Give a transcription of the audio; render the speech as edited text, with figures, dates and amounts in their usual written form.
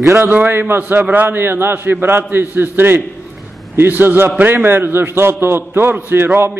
Градове има събрания наши брати и сестри и са за пример, защото турци, роми,